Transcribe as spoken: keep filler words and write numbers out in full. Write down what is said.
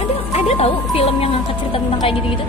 Ada, ada tahu film yang ngangkat cerita tentang kayak gitu-gitu.